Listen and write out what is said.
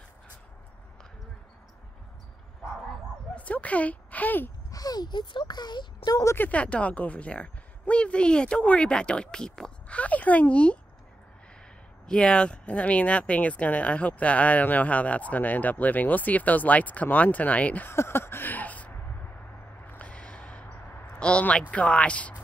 It's okay. Hey, hey, it's okay. Don't look at that dog over there. Leave the, yeah, don't worry about those people. Hi, honey. Yeah, I mean, that thing is going to, I hope that, I don't know how that's going to end up living. We'll see if those lights come on tonight. Oh my gosh.